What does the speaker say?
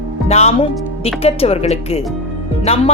நாமும் திக்கற்றவர்களுக்கு நம்மால்.